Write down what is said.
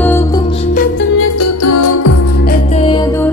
Это нету толку, это я.